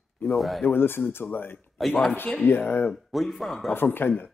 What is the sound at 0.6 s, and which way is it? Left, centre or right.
Speech, left.